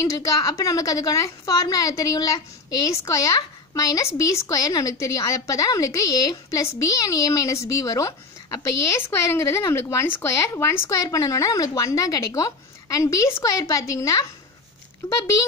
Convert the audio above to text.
இருக்கா? அப்போ நம்மளுக்கு அதுக்கான ஃபார்முலா தெரியும்ல, a square minus b square நம்மளுக்கு தெரியும். அது அப்போ தான் நம்மளுக்கு a plus b and a minus b வரும். அப்போ ஏ ஸ்கொயருங்கிறது நம்மளுக்கு 1 ஸ்கொயர், 1 ஸ்கொயர் பண்ணணும்னா நம்மளுக்கு 1 தான் கிடைக்கும். And B square பார்த்தீங்கன்னா இப்போ பி.